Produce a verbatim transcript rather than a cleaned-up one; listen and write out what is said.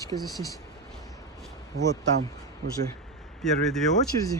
Здесь есть. Вот там уже первые две очереди.